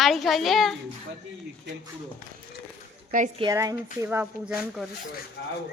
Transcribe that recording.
આડી ખાઈ લે. કઈશ ઘેર આવીને સેવા પૂજન કરું.